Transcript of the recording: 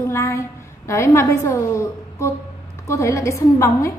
Tương lai. Đấy, mà bây giờ cô thấy là cái sân bóng ấy.